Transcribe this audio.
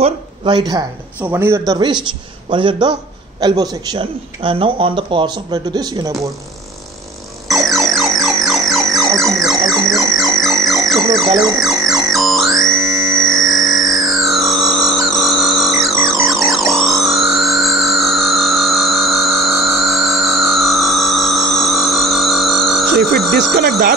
For right hand. So one is at the wrist, one is at the elbow section, and now on the power supply to this Unoboard. So if we disconnect that,